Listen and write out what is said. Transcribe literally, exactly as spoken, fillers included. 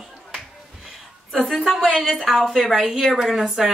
So since I'm wearing this outfit right here, we're gonna start